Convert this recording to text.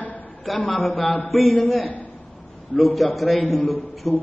កម្មាភិបាលពីរហ្នឹង លោកចក្រីនិងលោកឈូ។